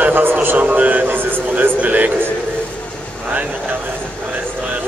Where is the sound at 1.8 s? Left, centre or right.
Right.